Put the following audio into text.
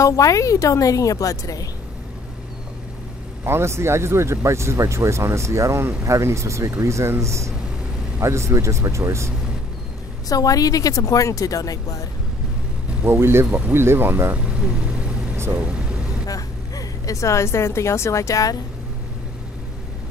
Why are you donating your blood today? Honestly, I just do it just by choice, honestly. I don't have any specific reasons. I just do it just by choice. So why do you think it's important to donate blood? Well, we live on that. So. So is there anything else you'd like to add?